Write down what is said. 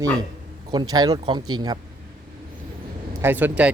นี่คนใช้รถของจริงครับ ใครสนใจ